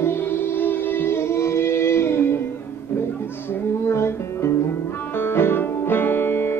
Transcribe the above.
Make it seem right.